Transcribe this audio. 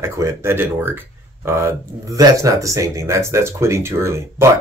I quit. That didn't work. That's not the same thing. That's quitting too early. But